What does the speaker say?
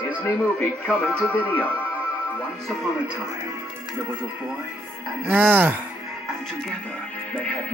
Disney movie coming to video. Once upon a time, there was a boy and a girl, and together they had.